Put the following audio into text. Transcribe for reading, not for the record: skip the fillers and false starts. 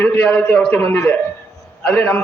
Military ಆಡಳಿತ ವ್ಯವಸ್ಥೆ ಬಂದಿದೆ. ಆದರೆ ನಮ್ಮ.